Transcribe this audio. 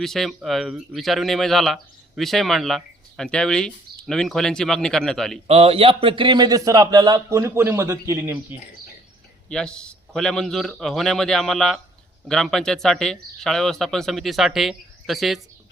विषय विचारविनिमय झाला, विषय मांडला आणि त्यावेळी नवीन खोल्यांची मागणी करण्यात आली. या प्रक्रियेमध्ये सर आपल्याला कोणी कोणी मदत केली नेमकी? या खोल्या मंजूर होण्यामध्ये आम्हाला ग्रामपंचायत साठे, शाळा व्यवस्थापन समिती साठे तसेच